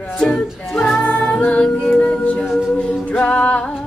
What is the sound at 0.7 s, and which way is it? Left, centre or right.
Music, centre.